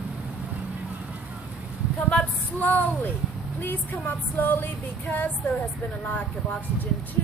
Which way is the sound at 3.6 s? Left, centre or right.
Left.